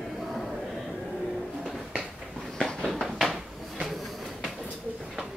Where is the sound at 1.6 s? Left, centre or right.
Centre.